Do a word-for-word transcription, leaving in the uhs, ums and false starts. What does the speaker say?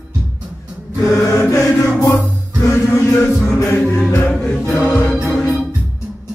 Kɛ nɛy ti buɔ̱t kä cu Yesu nɛy ti lɛl kɛ ca joc.